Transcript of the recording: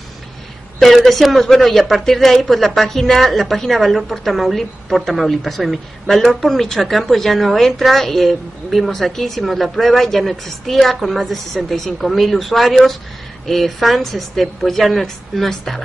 Pero decíamos, bueno, y a partir de ahí, pues la página Valor por Tamaulipas, oíme, Valor por Michoacán, pues ya no entra, vimos aquí, hicimos la prueba, ya no existía, con más de 65,000 usuarios, fans, pues ya no estaba.